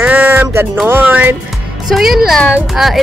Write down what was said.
Ganon. So, yun lang.